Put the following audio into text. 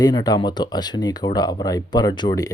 ನಟ ಮತ್ತು ಅಶ್ವಿನಿ ಗೌಡ ಅವರ ಇಬ್ಬರ ಜೋಡಿ.